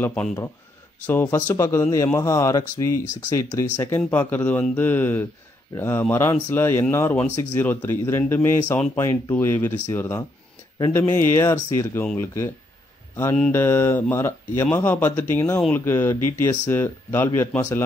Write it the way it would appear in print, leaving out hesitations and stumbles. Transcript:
பண்ணுறோம். So first பார்க்குறது வந்து Yamaha RXV 683. Second பார்க்குறது வந்து மரான்ஸில் NR 1603. இது ரெண்டுமே 7.2 AV receiver தான். ரெண்டுமே ஏஆர்சி இருக்குது உங்களுக்கு. அண்டு யமஹா பார்த்துட்டிங்கன்னா உங்களுக்கு டிடிஎஸ்ஸு, டால்பி அட்மாஸ் எல்லாம்.